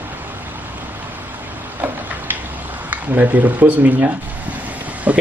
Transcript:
Mulai direbus minyak. Oke,